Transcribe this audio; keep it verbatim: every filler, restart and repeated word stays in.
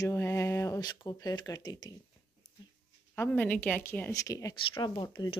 जो है उसको फिर करती थी। अब मैंने क्या किया, इसकी एक्स्ट्रा बॉटल जो।